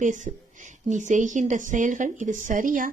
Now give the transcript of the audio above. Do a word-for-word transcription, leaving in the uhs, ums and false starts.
பேசு. நீ செய்கின்ற செயல்கள் இது சரியா?